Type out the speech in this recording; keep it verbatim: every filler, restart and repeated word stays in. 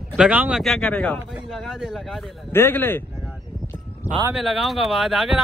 लगाऊंगा, क्या करेगा? भाई लगा दे लगा दे लगा देख ले। लगा दे। हाँ मैं लगाऊंगा बाद अगर।